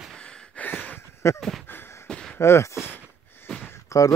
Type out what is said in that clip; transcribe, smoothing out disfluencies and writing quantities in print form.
Evet. Kardan.